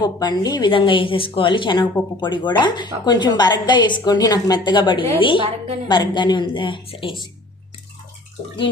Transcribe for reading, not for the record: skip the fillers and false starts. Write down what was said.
పప్పు అండి ఈ విధంగా వేసేసుకోవాలి. శనగపప్పు పొడి కూడా కొంచెం బరగ్గా వేసుకోండి, నాకు మెత్తగా పడింది. బరగ్గానే ఉంది. వేసి.